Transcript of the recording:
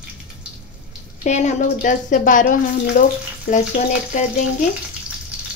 Friend हम लोग 10 से 12 हम लोग लहसुन ऐड कर देंगे।